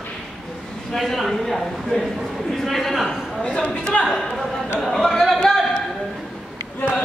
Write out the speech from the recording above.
बिचमा।